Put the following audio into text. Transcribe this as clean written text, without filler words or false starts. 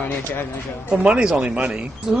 Well, money's only money.